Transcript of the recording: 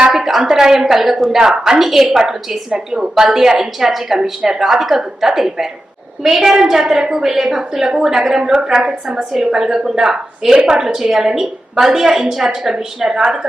Traffic అంతరాయం కలగకుండా అన్ని ఏర్పాట్లు చేసినట్లు బల్దియా ఇన్ఛార్జి కమిషనర్ రాధిక గుప్తా తెలిపారు. మేడారం జాతరకు వెళ్లే భక్తులకు నగరంలో ట్రాఫిక్ సమస్యలు కలగకుండా ఏర్పాట్లు చేయాలని బల్దియా ఇన్ఛార్జి కమిషనర్ రాధిక